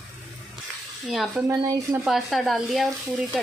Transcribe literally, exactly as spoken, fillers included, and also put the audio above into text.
यहाँ पे मैंने इसमें पास्ता डाल दिया और पूरी।